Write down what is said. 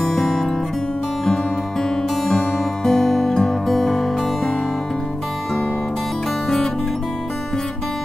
(no speech)